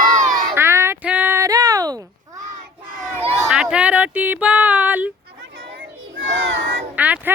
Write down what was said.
18, 18টি বল।